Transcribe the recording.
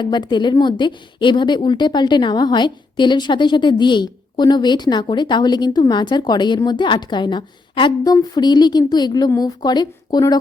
একবার তেলের মধ্যে এভাবে উল্টে পাল্টে নেওয়া হয় তেলের সাথে সাথে দিয়েই, কোনো ওয়েট না করে, তাহলে কিন্তু মাছ আর কড়াইয়ের মধ্যে আটকায় না। একদম ফ্রিলি কিন্তু এগুলো মুভ করে, কোনো।